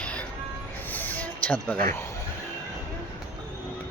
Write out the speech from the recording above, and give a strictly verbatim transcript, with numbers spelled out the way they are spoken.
ছাদ বাগান।